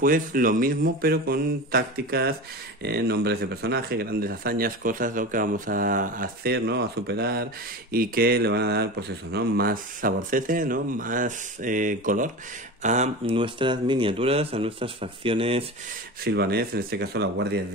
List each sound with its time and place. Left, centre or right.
0.0 s speech: right
16.3 s speech: right